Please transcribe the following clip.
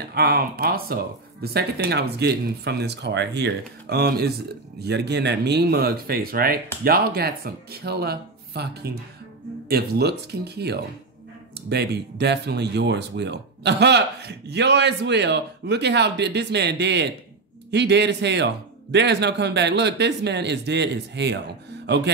Also, the second thing I was getting from this card here is yet again that mean mug face, right? Y'all got some killer fucking, if looks can kill, baby, definitely yours will. Yours will. Look at how this man dead. He dead as hell. There is no coming back. Look, this man is dead as hell. Okay?